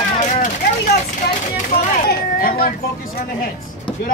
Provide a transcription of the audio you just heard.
There we go, Spider-Man. Everyone focus on the hits. Good.